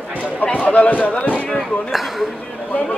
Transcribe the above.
अब अदालत है, अदालत की।